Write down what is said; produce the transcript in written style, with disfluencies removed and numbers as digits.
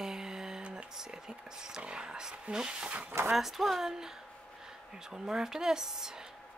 And let's see, I think this is the last, nope, not the last one. There's one more after this.